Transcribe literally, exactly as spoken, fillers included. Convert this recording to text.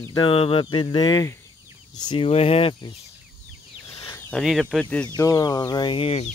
Throw them up in there. See what happens. I need to put this door on right here.